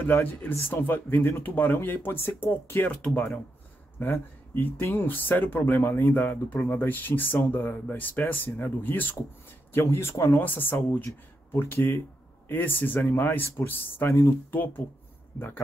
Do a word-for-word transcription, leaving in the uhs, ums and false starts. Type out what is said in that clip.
Verdade, eles estão vendendo tubarão e aí pode ser qualquer tubarão, né? E tem um sério problema, além da, do problema da extinção da, da espécie, né, do risco, que é um risco à nossa saúde, porque esses animais, por estarem no topo da